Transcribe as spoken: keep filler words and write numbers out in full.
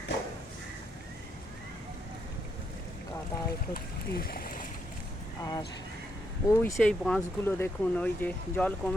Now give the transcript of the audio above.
কাদায় ভর্তি। আর ওই সেই বাঁশগুলো দেখুন, ওই যে জল কমে।